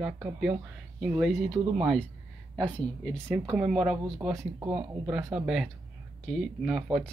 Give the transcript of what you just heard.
Já campeão inglês e tudo mais. Assim, ele sempre comemorava os gols assim com o braço aberto. Aqui na foto.